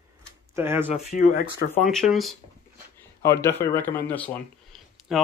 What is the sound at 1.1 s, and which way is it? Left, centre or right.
Speech, left.